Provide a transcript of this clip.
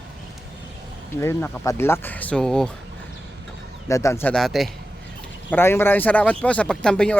Ngayon nakapadlock. So dadaan sa dati. Maraming maraming salamat po sa pagtambay niyo.